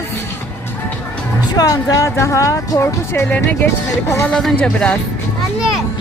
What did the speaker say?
Şu anda daha korku şeylerine geçmedik. Havalanınca biraz. Anne.